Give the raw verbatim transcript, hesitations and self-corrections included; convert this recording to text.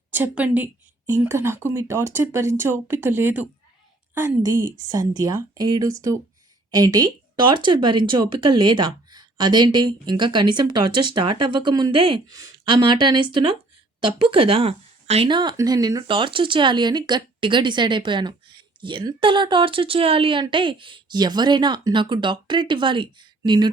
చెప్పండి. ఇంకా నాకు మీ టార్చర్ భరించే ఓపిక లేదు అంది సంధ్య ఏడుస్తూ. ఏంటి, టార్చర్ భరించే ఓపిక లేదా? అదేంటి, ఇంకా కనీసం టార్చర్ స్టార్ట్ అవ్వకముందే ఆ మాట అనేస్తున్నావు? తప్పు కదా. అయినా నేను నిన్ను టార్చర్ చేయాలి అని గట్టిగా డిసైడ్ అయిపోయాను. ఎంతలా టార్చర్ చేయాలి అంటే ఎవరైనా నాకు డాక్టరేట్ ఇవ్వాలి నిన్ను.